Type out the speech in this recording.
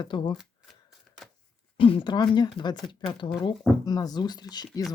Травня 25 року на зустріч із